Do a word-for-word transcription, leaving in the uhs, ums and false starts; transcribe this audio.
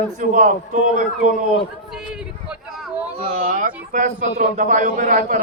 Танцював, хто виконував? Так, пес Патрон, давай обирай.